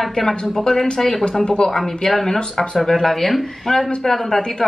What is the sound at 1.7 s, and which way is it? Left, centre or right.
A woman's voice, centre.